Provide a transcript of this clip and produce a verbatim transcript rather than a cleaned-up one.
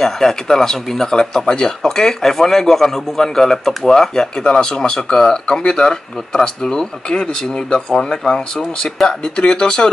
Ya, kita langsung pindah ke laptop aja. Oke, iPhone-nya gue akan hubungkan ke laptop gue. Ya, kita langsung masuk ke komputer. Gue trust dulu. Oke, di sini udah connect langsung. Sip. Ya, di three U Tools-nya udah.